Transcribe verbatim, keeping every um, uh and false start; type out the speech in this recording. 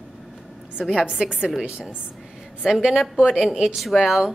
So we have six solutions. So I'm gonna put in each well.